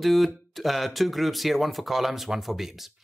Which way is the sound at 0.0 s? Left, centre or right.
Centre.